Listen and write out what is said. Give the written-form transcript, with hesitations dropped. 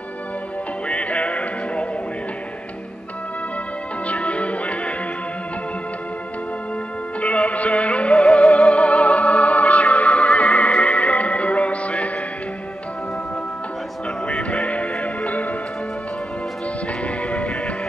We have thrown it to the wind. Love's an ocean we are crossing, and we may never sail again.